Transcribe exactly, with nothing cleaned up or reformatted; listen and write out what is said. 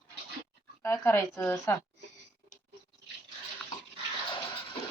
काय करायचं सांग.